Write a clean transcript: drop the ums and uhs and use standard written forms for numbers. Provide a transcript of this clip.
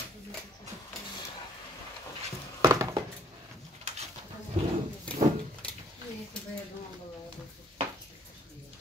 Ну, если бы я дома была, я бы.